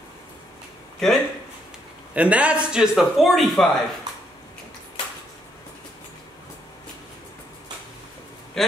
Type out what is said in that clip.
Okay? And that's just a 45. Okay?